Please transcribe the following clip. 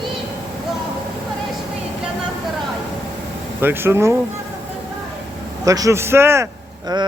Благо, і перейшли для нас рай. Так що ну. Так що все.